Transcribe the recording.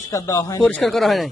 পরিষ্কার করা হয় নাই।